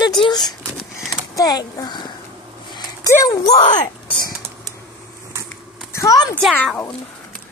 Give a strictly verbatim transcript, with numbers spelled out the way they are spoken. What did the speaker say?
Do thing. Do what? Calm down.